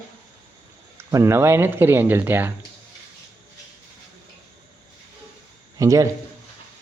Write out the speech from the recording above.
પણ નવાઈ નથી કરી એન્જલ ત્યાં. એન્જલ.